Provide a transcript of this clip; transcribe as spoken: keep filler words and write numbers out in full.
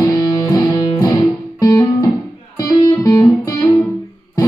(no speech)